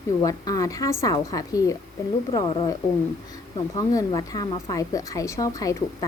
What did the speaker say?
อยู่วัดท่าเสาค่ะพี่เป็นรูปหล่อรอยองค์ หลวงพ่อเงินวัดท่ามะไฟเผื่อใครชอบใครถูกตา